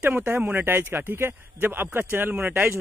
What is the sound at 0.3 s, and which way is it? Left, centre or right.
Speech, right.